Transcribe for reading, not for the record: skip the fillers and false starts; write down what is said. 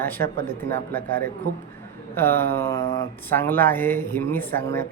अशा पद्धतीने आपलं कार्य खूप चांगलं आहे हे मी सांगण्यात.